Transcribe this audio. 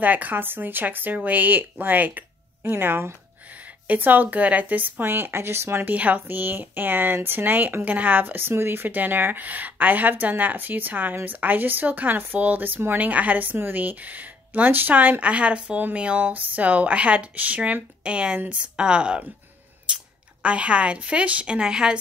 That constantly checks their weight, like, you know, it's all good at this point. I just want to be healthy. And tonight I'm going to have a smoothie for dinner. I have done that a few times. I just feel kind of full. This morning I had a smoothie. Lunchtime, I had a full meal. So I had shrimp and I had fish and I had